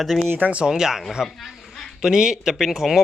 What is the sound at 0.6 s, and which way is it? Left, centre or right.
Speech, right.